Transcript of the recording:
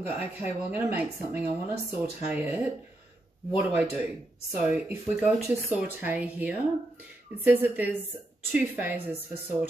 Okay, well, I'm going to make something. I want to saute it. What do I do? So if we go to saute here, it says that there's two phases for saute.